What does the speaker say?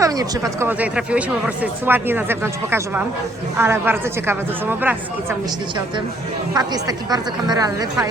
Zupełnie przypadkowo tutaj trafiłyśmy, po prostu jest ładnie na zewnątrz, pokażę Wam. Ale bardzo ciekawe to są obrazki, co myślicie o tym? Pub jest taki bardzo kameralny, fajny.